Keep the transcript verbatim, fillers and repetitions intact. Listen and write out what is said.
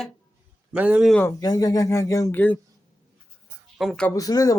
Ben de bilmiyorum. Gel gel gel gel gel gel. Oğlum kapısı nerede?